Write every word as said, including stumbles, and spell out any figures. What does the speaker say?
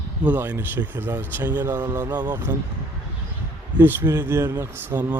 Bu da aynı şekilde. Çengel aralarına bakın. Hiçbiri diğerine kıskanmaz.